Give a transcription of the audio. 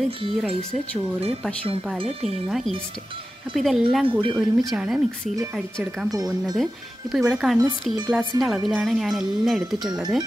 Ghee rice, ചോറ്, പശുവും പാല്, തേങ്ങ, ഈസ്റ്റ്. അപ്പോൾ ഇതെല്ലാം കൂടി ഒരുമിച്ചാണ് മിക്സിയിൽ അടിച്ചെടുക്കാൻ പോകുന്നത്. ഇപ്പോൾ ഇവിടെ കാണുന്ന സ്റ്റീൽ ഗ്ലാസിന്റെ അളവിലാണ് ഞാൻ എല്ലാം എടുത്തിട്ടുള്ളത്.